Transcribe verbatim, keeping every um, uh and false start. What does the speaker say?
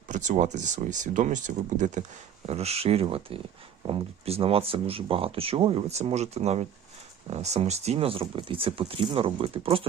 Працювати зі своєю свідомістю, ви будете розширювати її. Вам будуть пізнаватися дуже багато чого, і ви це можете навіть самостійно зробити, і це потрібно робити. Просто.